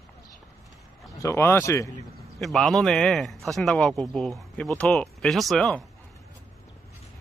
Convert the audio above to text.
저 완하씨 10,000원에 사신다고 하고 뭐 더 내셨어요?